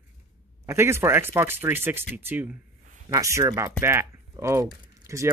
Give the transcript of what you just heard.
I think it's for Xbox 360 too. Not sure about that. Oh, because you